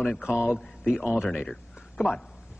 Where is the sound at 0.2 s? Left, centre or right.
Centre.